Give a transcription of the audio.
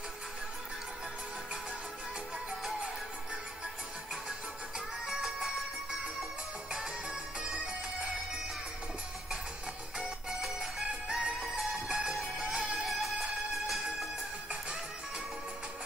(no speech)